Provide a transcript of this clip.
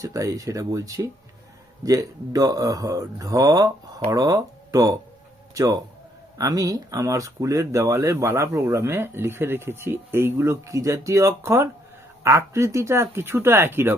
তাই সেটা বলছি যে ঢ, হর, ট, চ। আমি আমার স্কুলের দেওয়ালে বালা প্রোগ্রামে লিখে রেখেছি এইগুলো কি জাতীয় অক্ষর, আকৃতিটা কিছুটা একই রকম।